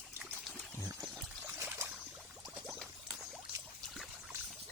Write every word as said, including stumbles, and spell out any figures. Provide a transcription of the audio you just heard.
นะ